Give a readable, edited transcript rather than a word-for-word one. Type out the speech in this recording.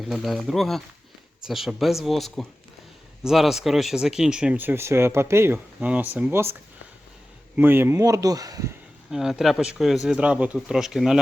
Виглядає друга. Це ще без воску. Зараз, коротше, закінчуємо цю всю епопею, наносимо воск, миємо морду тряпочкою з відра, бо тут трошки.